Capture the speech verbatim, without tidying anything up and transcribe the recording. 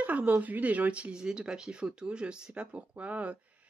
Rarement vu des gens utiliser de papier photo, je sais pas pourquoi.